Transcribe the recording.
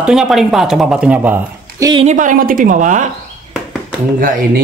Batunya paling Pak, coba batunya Pak. Ini Pak remote TV mah Pak. Enggak, ini.